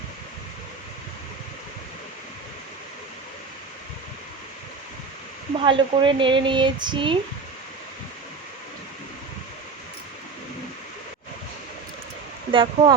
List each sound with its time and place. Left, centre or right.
5.6 s speech: centre
12.5 s speech: centre